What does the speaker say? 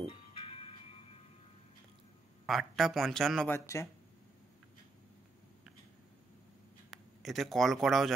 8:55 বাজছে, এতে কল করাও।